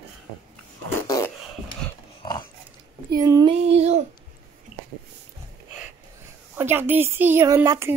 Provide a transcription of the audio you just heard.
Il y a une maison. Regardez ici, il y a un athlète.